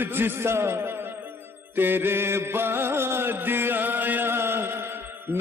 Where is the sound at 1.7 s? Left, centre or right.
Right.